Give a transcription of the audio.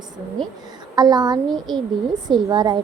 అలానే ఇది సిల్వర్.